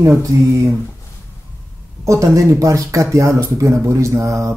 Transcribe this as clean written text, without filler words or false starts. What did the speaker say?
Ότι όταν δεν υπάρχει κάτι άλλο στο οποίο να μπορείς να